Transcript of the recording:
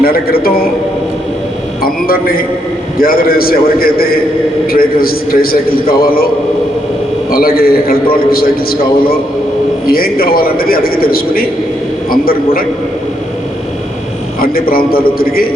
నెల క్రితం అందరినీ గ్యాదర్ చేసి ఎవరికైతే ట్రైసైకిల్ కావాలో, అలాగే ఎలక్ట్రానిక్ సైకిల్స్ కావాలో, ఏం కావాలనేది అడిగి తెలుసుకుని అందరు కూడా అన్ని ప్రాంతాలు తిరిగి.